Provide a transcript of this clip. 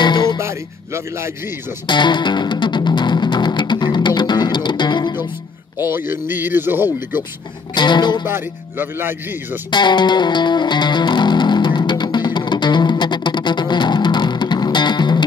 Nobody love you like Jesus. You don't need no overdose. All you need is a Holy Ghost. Can't nobody love you like Jesus. You don't need no.